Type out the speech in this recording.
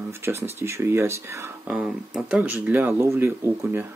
в частности еще и язь, а также для ловли окуня.